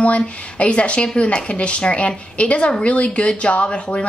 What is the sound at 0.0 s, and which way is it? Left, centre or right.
A woman's voice, left.